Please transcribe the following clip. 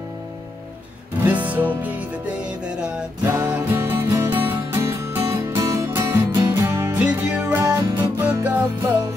This'll be the day that I die. Did you write the book of love?